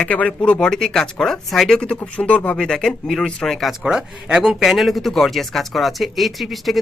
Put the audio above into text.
একেবারে পুরো বডিতেই কাজ করা, সাইডেও কিন্তু খুব সুন্দরভাবে দেখেন মিরর স্টোনের কাজ করা এবং প্যানেলও কিন্তু গর্জিয়াস কাজ করা আছে। এই থ্রি পিসটা।